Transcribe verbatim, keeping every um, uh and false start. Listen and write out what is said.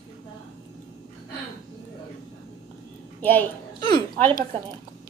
E aí? Hum, olha pra câmera.